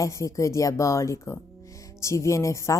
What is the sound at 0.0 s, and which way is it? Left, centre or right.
A woman's voice, left.